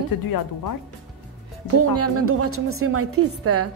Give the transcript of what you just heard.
Të dyja duart. Po, unë njëherë mendova që mos je majtiste.